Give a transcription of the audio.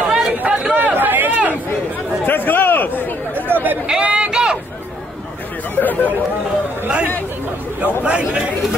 Touch gloves. Touch gloves. Let's go, baby. And go. Don't play.